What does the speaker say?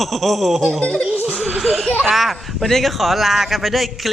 วันนี้ก็ขอลากันไปด้วยคลิป